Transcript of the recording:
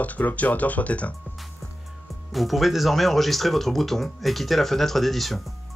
Que l'obturateur soit éteint. Vous pouvez désormais enregistrer votre bouton et quitter la fenêtre d'édition.